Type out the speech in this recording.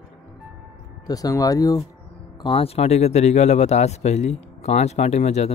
तो संगवारी हो, कांच काटे के तरीका ला बताए से पहली कांच काटे में।